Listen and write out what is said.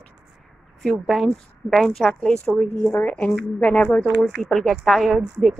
Few bench are placed over here, and whenever the old people get tired, they